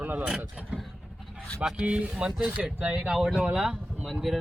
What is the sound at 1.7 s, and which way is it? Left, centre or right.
Speech, right.